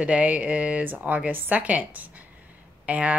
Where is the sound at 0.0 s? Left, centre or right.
Right.